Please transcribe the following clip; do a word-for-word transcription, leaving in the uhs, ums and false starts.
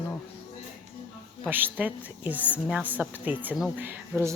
Ну, паштет із м'яса птиці. Ну, ви розумієте,